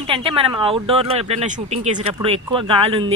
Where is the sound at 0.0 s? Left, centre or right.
Centre.